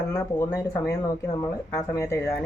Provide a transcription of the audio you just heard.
വന്ന് പോകുന്ന ഒരു സമയം നോക്കി നമ്മൾ ആ സമയത്ത് എഴുതാനും.